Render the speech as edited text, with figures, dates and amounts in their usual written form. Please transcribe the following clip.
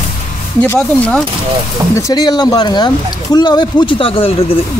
இங்கே பார்த்தோம்னா இந்த செடிகள்லாம் பாருங்கள், ஃபுல்லாகவே பூச்சி தாக்குதல் இருக்குது.